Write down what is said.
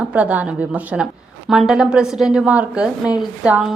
പ്രധാന വിമർശനം. മണ്ഡലം പ്രസിഡന്റുമാർക്ക് മേൽ.